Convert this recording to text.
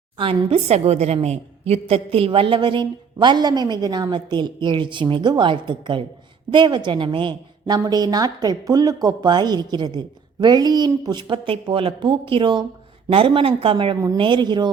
அன்பு சகோதரமே, யுத்தத்தில் வல்லவரின் வல்லமை மிகு நாமத்தில் எழுச்சி மிகு வாழ்த்துக்கள். தேவஜனமே, நம்முடைய நாட்கள் புல்லுக்கொப்பாய் இருக்கிறது. வெளியின் புஷ்பத்தைப் போல பூக்கிறோம், நறுமணம் கமழ முன்னேறுகிறோம்.